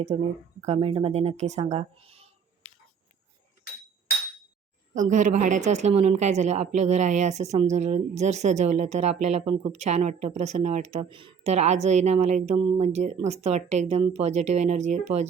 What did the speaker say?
तुम्ही कमेंटमध्ये नक्की सांगा. घर भाड्याचं असलं म्हणून काय झालं, आपलं घर आहे असं समजून जर सजवलं तर आपल्याला पण खूप छान वाटतं, प्रसन्न वाटतं. तर आज आहे ना मला एकदम म्हणजे मस्त वाटतं, एकदम पॉझिटिव्ह एनर्जी.